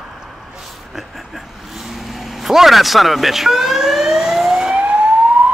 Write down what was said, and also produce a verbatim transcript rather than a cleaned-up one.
Floor that son of a bitch.